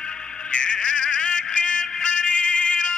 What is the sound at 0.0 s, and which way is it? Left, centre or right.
Music, centre.